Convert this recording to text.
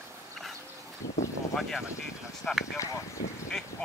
Oh, bagian, okay, start, okay, okay.